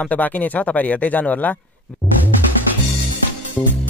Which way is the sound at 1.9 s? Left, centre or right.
Centre.